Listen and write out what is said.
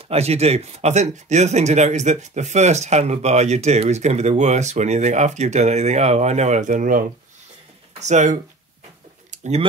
As you do. I think the other thing to note is that the first handlebar you do is going to be the worst one. You think after you've done it, you think, oh, I know what I've done wrong. So you